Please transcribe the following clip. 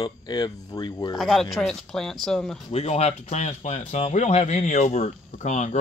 Up everywhere. I got to transplant some. We're going to have to transplant some. We don't have any over at Pecan Grove.